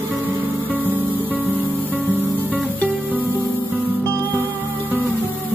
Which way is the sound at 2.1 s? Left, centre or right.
Right.